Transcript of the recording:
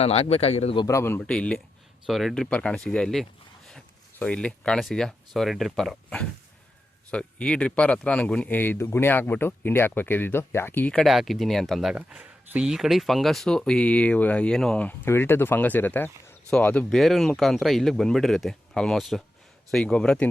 ನಾನು ಹಾಕಬೇಕಾಗಿರೋದು ಗೊಬ್ಬರ ಬಂದ್ಬಿಟ್ಟು ಇಲ್ಲಿ. So red dripper ಕಾಣಿಸ್ತಿದೆಯಾ ಇಲ್ಲಿ? ಸೊ ಇಲ್ಲಿ ಕಾಣಿಸ್ತಿದೆಯಾ? So red dripper. So ಈ ಡ್ರಿಪ್ಪರ್ ಹತ್ರ ನಾನು ಗುಣಿ ಹಾಕ್ಬಿಟ್ಟು ಹಿಂಡಿ ಹಾಕ್ಬೇಕಾಗಿದ್ದು. ಯಾಕೆ ಈ ಕಡೆ ಹಾಕಿದ್ದೀನಿ ಅಂತಂದಾಗ, ಸೊ ಈ ಕಡೆ ಫಂಗಸ್ಸು, ಈ ಏನು ವಿಲ್ಟದ್ದು ಫಂಗಸ್ ಇರುತ್ತೆ. ಸೊ ಅದು ಬೇರೆ ಮುಖಾಂತರ ಇಲ್ಲಿಗೆ ಬಂದುಬಿಟ್ಟಿರುತ್ತೆ ಆಲ್ಮೋಸ್ಟು. ಸೊ ಈ ಗೊಬ್ಬರ ತಿಂತ.